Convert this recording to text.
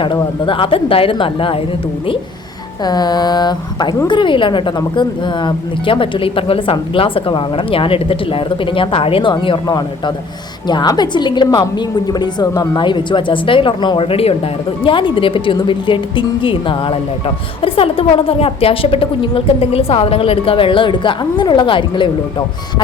വന്നത്. അതെന്തായാലും നല്ലതായെന്ന് തോന്നി. ഭയങ്കര വെയിലാണ് കേട്ടോ, നമുക്ക് നിൽക്കാൻ പറ്റില്ല. ഈ പറഞ്ഞ പോലെ സൺഗ്ലാസ് ഒക്കെ വാങ്ങണം. ഞാൻ എടുത്തിട്ടില്ലായിരുന്നു. പിന്നെ ഞാൻ താഴേന്ന് വാങ്ങിയ ഒരെണ്ണമാണ് കേട്ടോ അത്. ഞാൻ വെച്ചില്ലെങ്കിലും മമ്മിയും കുഞ്ഞുമണീസും നന്നായി വെച്ചു. അച്ചാച്ചന്റെ കയ്യിൽ ഒരെണ്ണം ഓൾറെഡി ഉണ്ടായിരുന്നു. ഞാൻ ഇതിനെപ്പറ്റി ഒന്നും വലിയതായിട്ട് തിങ്ക് ചെയ്യുന്ന ആളല്ല കേട്ടോ. ഒരു സ്ഥലത്ത് പോകണമെന്ന് പറഞ്ഞാൽ അത്യാവശ്യപ്പെട്ട കുഞ്ഞുങ്ങൾക്ക് എന്തെങ്കിലും സാധനങ്ങൾ എടുക്കുക, വെള്ളം എടുക്കുക, അങ്ങനെയുള്ള കാര്യങ്ങളേ ഉള്ളൂ കേട്ടോ.